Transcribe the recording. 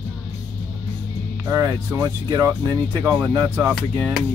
All right, so once you get all, and then you take all the nuts off again.